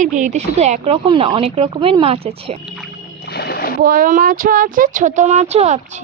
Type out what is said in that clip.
ভেড়িতে শুধু একরকম না, অনেক রকমের মাছ আছে। বড় মাছও আছে, ছোট মাছও আছে।